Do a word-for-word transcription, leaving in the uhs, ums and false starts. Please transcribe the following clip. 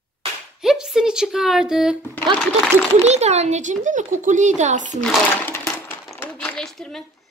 Hepsini çıkardık. Bak bu da kukuliydi anneciğim, değil mi? Kukuliydi aslında. Onu birleştirme.